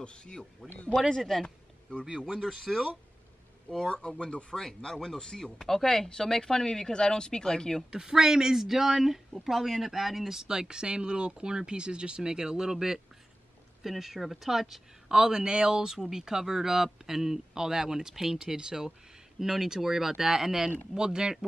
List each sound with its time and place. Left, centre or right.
0.0 s speech: left
1.0 s speech: centre
1.4 s a sound: left
2.4 s speech: centre
3.7 s speech: centre
4.2 s speech: left
4.6 s speech: centre
7.9 s speech: centre
10.4 s speech: right; by 14.8 s centre
15.0 s speech: centre